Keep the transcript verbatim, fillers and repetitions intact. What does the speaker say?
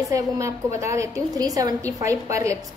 है वो मैं आपको बता देती हूँ, three seventy five पर लिप्स।